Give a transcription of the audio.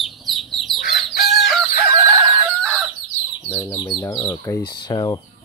Đây là mình đang ở cây sao.